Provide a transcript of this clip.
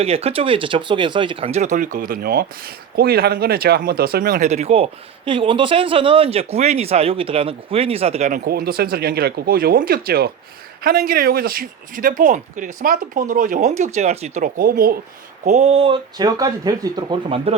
그쪽에 이제 접속해서 이제 강제로 돌릴 거거든요. 거기 하는 거는 제가 한번 더 설명을 해드리고, 이 온도 센서는 이제 9N24 여기 들어가는 9N24 들어가는 그 온도 센서를 연결할 거고, 이제 원격 제어 하는 길에 여기서 휴대폰 그리고 스마트폰으로 이제 원격 제어할 수 있도록 고 제어까지 될 수 있도록 그렇게 만들어.